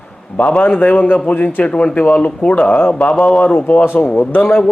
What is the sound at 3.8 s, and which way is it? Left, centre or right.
Speech, left.